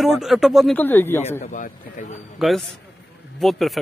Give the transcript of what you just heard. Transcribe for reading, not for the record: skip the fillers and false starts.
Road Abbottabad निकल जाएगी यहाँ से। एबटाबाद निकल जाएगी। गाइस बहुत परफेक्ट।